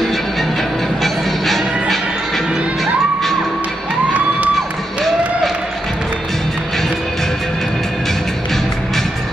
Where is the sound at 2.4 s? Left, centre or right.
Centre.